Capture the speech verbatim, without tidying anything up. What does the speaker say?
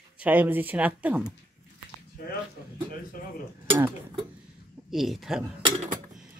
Çayımız için attın mı? Çayı atmadım. Çayı sana bıraktım. Ha. İyi, tamam.